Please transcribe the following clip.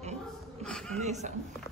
お姉さん。